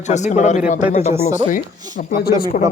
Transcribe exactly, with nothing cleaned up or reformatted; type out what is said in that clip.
అన్నీ కూడా మీరు ఎప్పుడైతే చేస్తారో అప్లై చేసుకోవడం.